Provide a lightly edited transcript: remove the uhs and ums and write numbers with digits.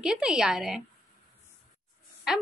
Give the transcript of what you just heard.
के तैयार है। अब।